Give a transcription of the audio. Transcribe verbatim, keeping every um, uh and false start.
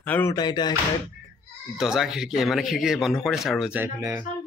আৰু তাই এতিয়া আহি দৰ্জা খিৰিকী, মানে খিৰিকী বন্ধ কৰিছে আৰু যাই পেলাই।